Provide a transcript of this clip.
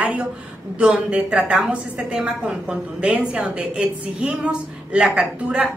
Donde tratamos este tema con contundencia, donde exigimos la captura.